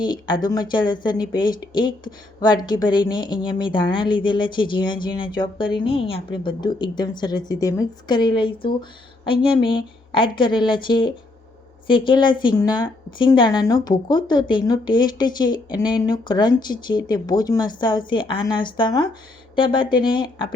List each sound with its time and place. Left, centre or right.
0.0 s a woman's voice: centre